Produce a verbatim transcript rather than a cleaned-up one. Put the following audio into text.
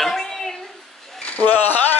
Well, hi.